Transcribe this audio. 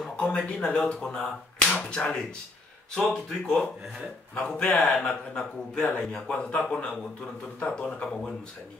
Comedy na leo tuko na rap challenge. So kitu iko nakupea line ya kwanza. Nataka kuona, tunataka tuone kama wewe ni msanii.